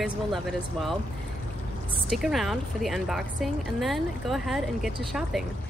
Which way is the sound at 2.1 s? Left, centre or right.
Centre.